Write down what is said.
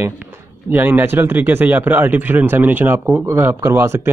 यानी नेचुरल तरीके से या फिर आर्टिफिशियल इंसेमिनेशन आप करवा सकते हैं।